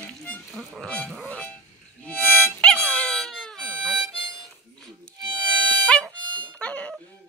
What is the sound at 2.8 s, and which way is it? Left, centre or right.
Dog, left.